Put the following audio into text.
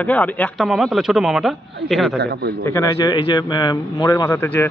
থাকে। আর একটা মামা, তাহলে ছোট মামাটা এখানে থাকে। এখানে এই যে মোড়ের মাথাতে যে।